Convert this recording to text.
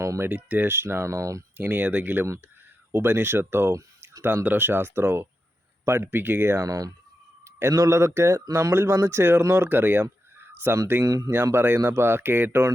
മെഡിറ്റേഷനാണോ, ഇനി ഏതെങ്കിലും ഉപനിഷത്തോ തന്ത്രശാസ്ത്രമോ പഠിപ്പിക്കുകയാണോ എന്നുള്ളതൊക്കെ നമ്മളിൽ വന്ന് ചേർന്നവർക്കറിയാം. സംതിങ് ഞാൻ പറയുന്ന കേട്ടോണ്ട്.